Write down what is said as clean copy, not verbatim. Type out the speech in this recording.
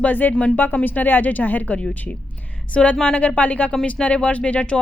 Budget મનપા કમિશનરે આજે જાહેર કર્યું છે. સુરત મહાનગરપાલિકા કમિશનરે વર્ષ 2024.